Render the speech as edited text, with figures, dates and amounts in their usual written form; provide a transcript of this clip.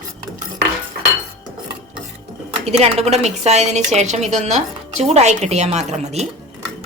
ഇത് രണ്ടും കൂടെ മിക്സ് ആയതിന് ശേഷം ഇതൊന്ന് ചൂടായി കിട്ടിയാൽ മാത്രം മതി.